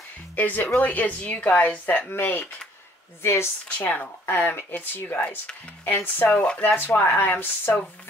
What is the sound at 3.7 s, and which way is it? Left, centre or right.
Speech, left.